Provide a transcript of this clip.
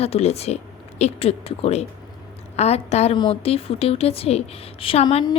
তুলেছে একটু একটু করে, আর তার মধ্যেই ফুটে উঠেছে সামান্য।